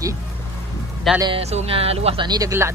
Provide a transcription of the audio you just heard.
Dale sungai luah sakni dio gelak.